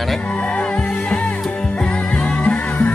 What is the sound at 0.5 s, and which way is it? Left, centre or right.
Music, left.